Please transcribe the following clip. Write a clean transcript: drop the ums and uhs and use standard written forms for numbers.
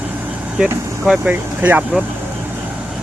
เจ็ดค่อยไปขยับรถ